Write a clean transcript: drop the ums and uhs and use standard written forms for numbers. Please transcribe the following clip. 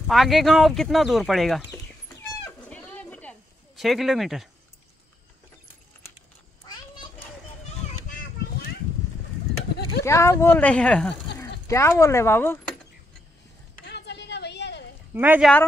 आगे गांव अब कितना दूर पड़ेगा? 6 किलोमीटर। क्या बोल रहे हैं, क्या बोल रहे बाबू? मैं जा रहा हूँ।